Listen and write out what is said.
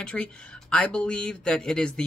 I believe that it is the